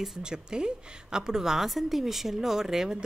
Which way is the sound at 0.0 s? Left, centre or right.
Centre.